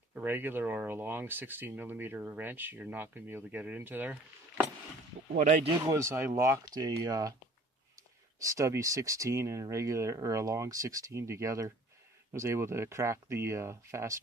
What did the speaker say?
A regular or a long 16 millimeter wrench, you're not going to be able to get it into there. What I did was I locked a stubby 16 and a regular or a long 16 together. I was able to crack the fastener.